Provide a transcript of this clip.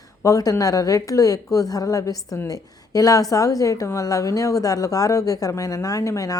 1.5 రెట్లు ఎక్కువ ధర లభిస్తుంది. ఇలా సాగు చేయటం వల్ల వినియోగదారులకు ఆరోగ్యకరమైన, నాణ్యమైన.